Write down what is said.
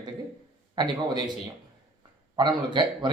கண்டிப்பாக உதவி செய்யும். படம் முழுக்க ஒரே.